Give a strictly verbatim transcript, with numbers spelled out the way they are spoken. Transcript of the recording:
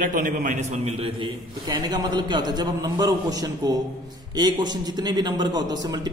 होने पे minus one मिल रहे थे। तो कहने का मतलब क्या होता है, जब हम number of question को एक क्वेश्चन जितने भी नंबर का होता है उससे मल्टीप्लाई।